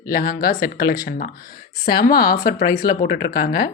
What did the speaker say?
Lehenga set collection தான். செம offer ப்ரைஸில் போட்டுட்ருக்காங்க.